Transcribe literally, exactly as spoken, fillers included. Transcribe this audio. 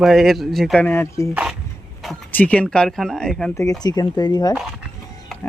ভাইয়ের যেখানে আর কি চিকেন কারখানা, এখান থেকে চিকেন তৈরি হয়।